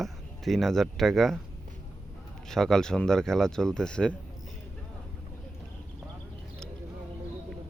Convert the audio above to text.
3000 টাকা। সকাল সন্ধ্যার খেলা চলতেছে।